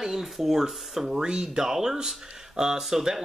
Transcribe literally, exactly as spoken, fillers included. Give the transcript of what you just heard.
Him for three dollars. Uh, so that